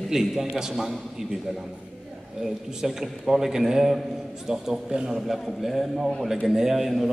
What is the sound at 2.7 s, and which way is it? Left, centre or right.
A man's voice, centre.